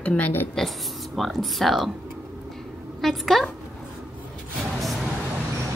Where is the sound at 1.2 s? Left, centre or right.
Centre.